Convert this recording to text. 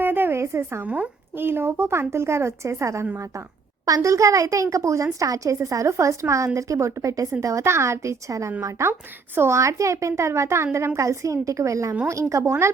అయితే వేసేసాము. ఈ లోపు పంతులు గారు వచ్చేసారనమాట. పంతులు గారు అయితే ఇంకా పూజను స్టార్ట్ చేసేసారు. ఫస్ట్ మా అందరికీ బొట్టు పెట్టేసిన తర్వాత ఆరతి ఇచ్చారనమాట. సో ఆరతి అయిపోయిన తర్వాత అందరం కలిసి ఇంటికి వెళ్ళాము. ఇంకా బోనాలు.